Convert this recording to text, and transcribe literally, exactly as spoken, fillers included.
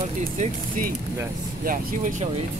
forty-six C. Yes. Yeah, she will show it.